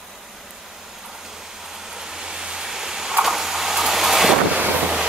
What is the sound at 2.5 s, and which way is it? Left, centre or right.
Vehicle, centre.